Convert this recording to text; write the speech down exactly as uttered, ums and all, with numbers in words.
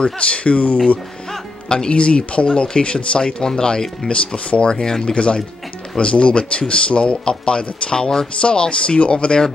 To an easy pole location site, one that I missed beforehand because I was a little bit too slow up by the tower. So I'll see you over there.